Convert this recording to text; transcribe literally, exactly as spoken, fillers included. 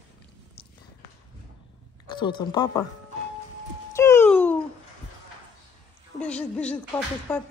Кто там, папа? Тю! Бежит, бежит к папе, к папе.